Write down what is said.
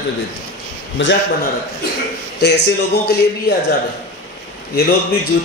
में भेजता हूँ, मजाक बना रखा है। तो ऐसे लोगों के लिए भी ये आजाद है। ये लोग भी।